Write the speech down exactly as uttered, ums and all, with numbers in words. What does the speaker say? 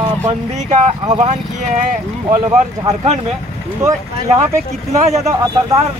बंदी का आह्वान किए हैं ऑल ओवर झारखंड में, तो यहाँ पे कितना ज़्यादा असरदार।